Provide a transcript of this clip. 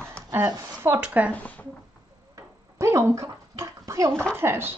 Foczkę. Pająka. Tak, pająka też.